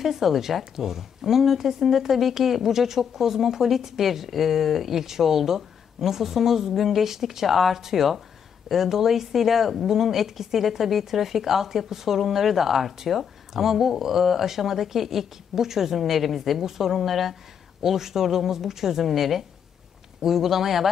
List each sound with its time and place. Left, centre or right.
0.0 s speech: centre